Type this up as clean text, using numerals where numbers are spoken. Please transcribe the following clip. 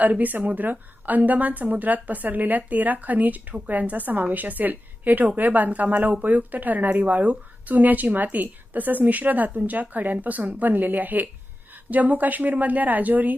अरबी समुद्र, अंदमान समुद्रात पसरलेल्या 13 खनिज ठोकळ्यांचा समावेश असेल. हे ठोकळे बांधकामाला उपयुक्त ठरणारी वाळू, चुन्याची माती तसंच मिश्र धातूंच्या खड्यांपासून बनलेले आहे. जम्मू काश्मीरमधल्या राजौरी.